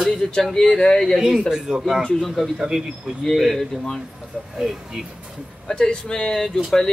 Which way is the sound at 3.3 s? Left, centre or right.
Centre.